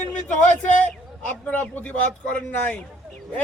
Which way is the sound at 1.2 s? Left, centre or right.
Centre.